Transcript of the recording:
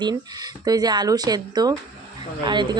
দিন। তো এই যে আলু সেদ্ধ, আর এদিকে।